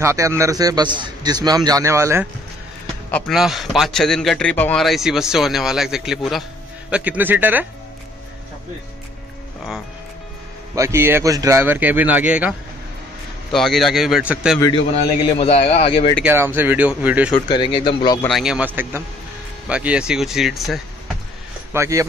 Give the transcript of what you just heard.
दिखाते हैं अंदर से बस जिसमें हम जाने वाले हैं। अपना 5-6 दिन का ट्रिप हमारा इसी बस से होने वाला है एग्जैक्टली पूरा। तो कितने सीटर है? 26। हाँ, बाकी ये कुछ ड्राइवर केबिन आगे का, तो आगे जाके भी बैठ सकते हैं। वीडियो बनाने के लिए मज़ा आएगा, आगे बैठ के आराम से वीडियो शूट करेंगे, एकदम ब्लॉग बनाएंगे मस्त एकदम। बाकी ऐसी कुछ सीट्स है। बाकी।